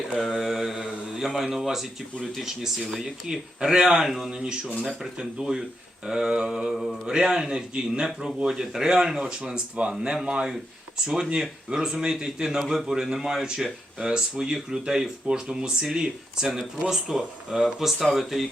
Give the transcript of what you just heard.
Я маю на увазі ті політичні сили, які реально на ніщо не претендують, реальних дій не проводять, реального членства не мають. Сьогодні, ви розумієте, йти на вибори, не маючи своїх людей в кожному селі, це не просто поставити.